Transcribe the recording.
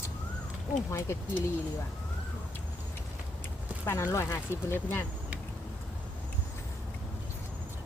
โอ้หอยกะจีรีเลยว่ะ ปานนั้น150พุ่นเด้พี่นาง